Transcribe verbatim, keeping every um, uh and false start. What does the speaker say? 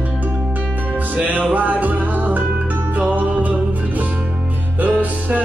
Sail right round all those, those.